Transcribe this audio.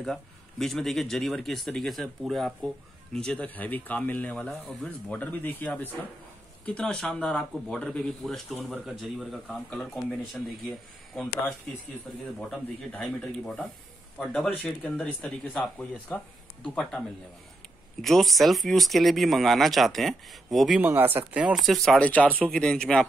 बीच में देखिए जरी वर्क इस तरीके से पूरे आपको नीचे तक हैवी काम मिलने वाला है। और व्यूअर्स बॉर्डर भी देखिए आप इसका कितना शानदार, आपको बॉर्डर पे भी पूरा स्टोन वर्क का जरी वर्क का काम, कलर कॉम्बिनेशन देखिए, कॉन्ट्रास्ट की इसकी इस तरीके से बॉटम देखिए, 2.5 मीटर की बॉटम और डबल शेड के अंदर इस तरीके से आपको ये इसका दुपट्टा मिलने वाला है। जो सेल्फ यूज के लिए भी मंगाना चाहते हैं वो भी मंगा सकते हैं और सिर्फ 450 की रेंज में आप।